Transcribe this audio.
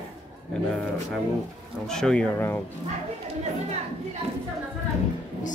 And I'll show you around.